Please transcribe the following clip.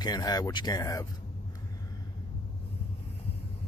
Can't have what you can't have.